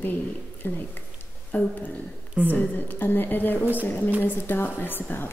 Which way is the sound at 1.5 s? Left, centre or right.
Left.